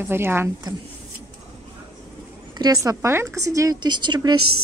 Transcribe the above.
Варианты. Кресло Паенко за 9000 рублей.